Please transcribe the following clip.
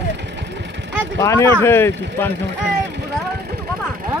পানি ওঠে, কি পানি সমস্যা।